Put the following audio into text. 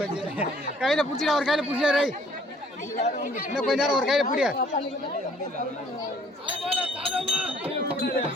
கையில பிடிச்சிடா, ஒரு கையில பிடிச்சிடா. இன்னும் கொஞ்ச நேரம் ஒரு கையில பிடிய.